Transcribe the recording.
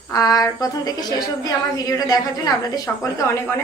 আর প্রথম থেকে শেষ অবধি আমার ভিডিওটা দেখার জন্য আপনাদের সকলকে অনেক অনেক।